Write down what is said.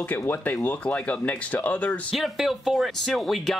At what they look like up next to others. Get a feel for it, see what we got.